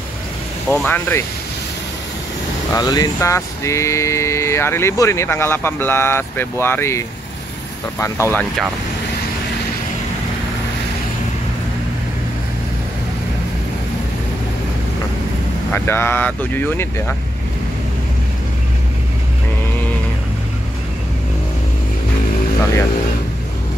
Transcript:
Om Andre. Lalu lintas di hari libur ini tanggal 18 Februari terpantau lancar. Ada 7 unit ya. Ini kita lihat.